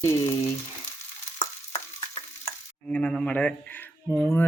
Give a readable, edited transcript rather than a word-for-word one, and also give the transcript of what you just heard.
അങ്ങനെ നമ്മുടെ 3